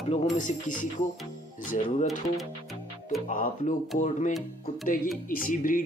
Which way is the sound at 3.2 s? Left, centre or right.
Left.